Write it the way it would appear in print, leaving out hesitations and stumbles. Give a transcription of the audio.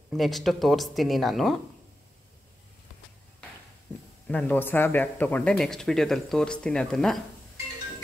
Next ತೋರಿಸ್ತೀನಿ ನಾನು. ನಾನು ಹೊಸ ಬ್ಯಾಗ್ ತೊಗೊಂಡೆ, ನೆಕ್ಸ್ಟ್ ವೀಡಿಯೋದಲ್ಲಿ ತೋರಿಸ್ತೀನಿ ಅದನ್ನು.